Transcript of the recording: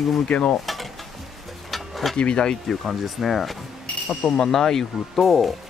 グ向けの焚き火台っていう感じですね。あと、まあナイフと、